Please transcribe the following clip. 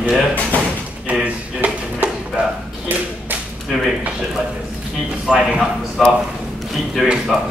Year is it makes you better. Keep doing shit like this. Keep signing up for stuff. Keep doing stuff.